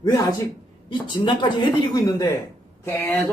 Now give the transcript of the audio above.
왜 아직 이 진단까지 해드리고 있는데 계속.